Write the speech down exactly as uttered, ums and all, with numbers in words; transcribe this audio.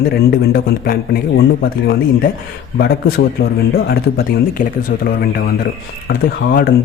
வந்து ரெண்டு விண்டோக்கு வந்து பிளான் பண்ணிக்கிறோம். ஒன்று பார்த்தீங்கன்னா வந்து இந்த வடக்கு சுவத்தில் ஒரு விண்டோ, அடுத்து பார்த்தீங்கன்னா வந்து கிழக்கு சுவத்தில் ஒரு விண்டோ வந்துடும். அடுத்து ஹால் வந்து.